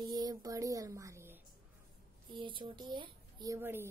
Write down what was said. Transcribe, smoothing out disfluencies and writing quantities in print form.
ये बड़ी अलमारी है, ये छोटी है, ये बड़ी है।